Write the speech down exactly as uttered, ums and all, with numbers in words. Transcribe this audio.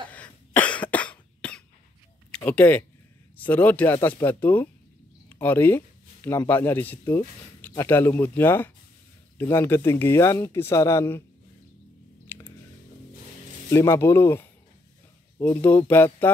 Oke, serut di atas batu ori, nampaknya di situ ada lumutnya dengan ketinggian kisaran lima puluh. Untuk bata.